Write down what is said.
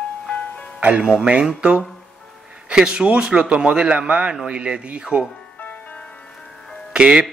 Al momento, Jesús lo tomó de la mano y le dijo: ¿Qué